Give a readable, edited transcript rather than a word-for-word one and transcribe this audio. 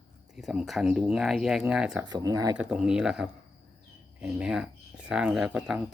ที่สำคัญดูง่ายแยกง่ายสะสมง่ายก็ตรงนี้แหละครับ เห็นไหมฮะสร้างแล้วก็ตั้ง